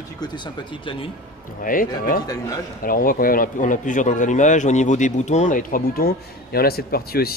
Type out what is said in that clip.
Petit côté sympathique la nuit. Ouais, et un petit allumage. Alors on voit qu'on a plusieurs donc, allumages. Au niveau des boutons, on a les trois boutons. Et on a cette partie aussi.